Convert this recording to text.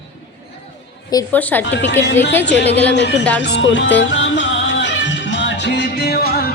এরপর সার্টিফিকেট রেখে চলে গেলাম একটু ডান্স করতে।